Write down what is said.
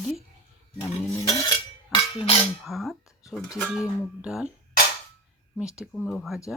নামিয়ে নিলাম। আজকে আমি ভাত, সবজি দিয়ে মুগ ডাল, মিষ্টি কুমড়ো ভাজা।